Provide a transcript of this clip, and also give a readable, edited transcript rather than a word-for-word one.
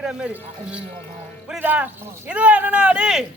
மாதிரி. புரியுதா? இதுவா என்ன நாடு?